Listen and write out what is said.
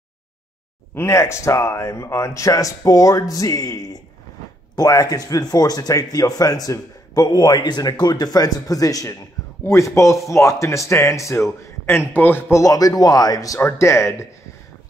Next time on Chessboard Z. Black has been forced to take the offensive, but white is in a good defensive position, with both locked in a standstill, and both beloved wives are dead.